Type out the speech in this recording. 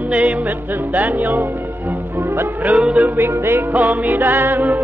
Name it is Daniel, but through the week they call me Dan.